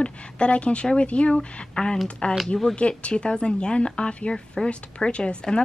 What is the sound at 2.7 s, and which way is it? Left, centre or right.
A woman's voice, left.